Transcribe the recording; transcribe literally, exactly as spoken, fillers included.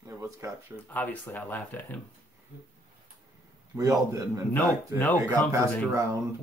It was captured. Obviously, I laughed at him. We all did, in fact. It, No, no it got passed comforting around.